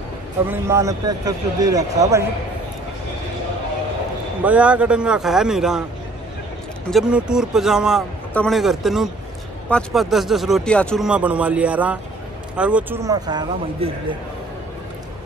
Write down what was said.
अपनी माँ ने पैक करके दे रखा भाई। भाई आग डंगा खाया नहीं रहा। जब नू टूर पर जावा तब अपने घर ते नू 5-5 10-10 रोटी आ चूरमा बनवा लिया रहा और वो चूरमा खाया रहा भाई, देख ले।